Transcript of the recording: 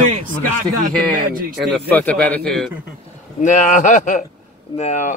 With a sticky hand and a fucked up attitude. No. No.